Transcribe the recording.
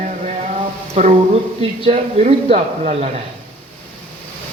प्रवृत्तीच्या विरुद्ध आपला लढा आहे.